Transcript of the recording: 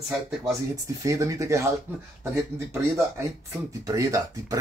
Seite quasi jetzt die Feder niedergehalten, dann hätten die Breder einzeln, die Breder.